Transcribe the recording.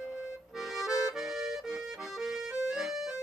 (no speech)